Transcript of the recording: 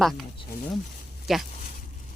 Bak. Açalım. Gel.